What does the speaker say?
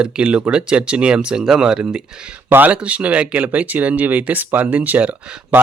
సర్కిల్లో కూడా చర్చనీయాంశంగా మారింది. బాలకృష్ణ వ్యాఖ్యలపై చిరంజీవి అయితే స్పందించారు.